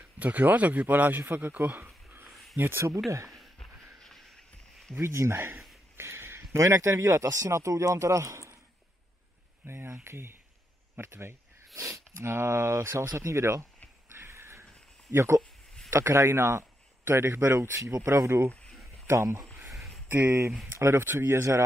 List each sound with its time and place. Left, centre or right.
0.2 s a man's voice: right
3.1 s speech: right
5.0 s speech: right
5.9 s a sound: right
6.6 s speech: right
7.2 s speech: right
9.7 s speech: right
11.7 s speech: right
14.1 s dog: right
15.0 s speech: right
17.7 s speech: right
18.5 s a sound: centre
19.0 s speech: right
20.1 s speech: right